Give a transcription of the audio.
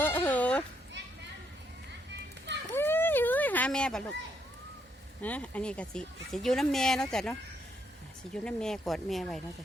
โอ้โห เอ้ยเอ้ยหาแม่บ่ลูก ฮะอันนี้ก็สิอยู่น้ำแม่เนาะจ้ะเนาะ สิอยู่น้ำแม่กอดแม่ไว้เนาะจ้ะ